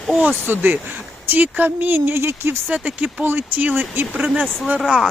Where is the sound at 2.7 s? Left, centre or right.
Right.